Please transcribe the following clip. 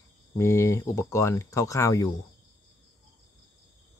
มีอุปกรณ์คร่าวๆอยู่